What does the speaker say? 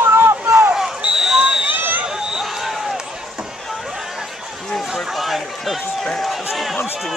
He is right behind the coach's bench because he wants to.